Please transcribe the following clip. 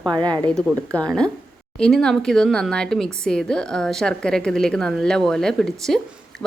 പഴം ആഡ് ചെയ്ത് കൊടുക്കുകയാണ്. ഇനി നമുക്കിതൊന്ന് നന്നായിട്ട് മിക്സ് ചെയ്ത് ശർക്കരയൊക്കെ ഇതിലേക്ക് നല്ലപോലെ പിടിച്ച്.